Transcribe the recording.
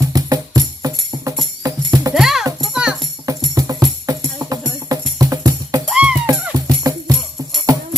দাও, বাবা।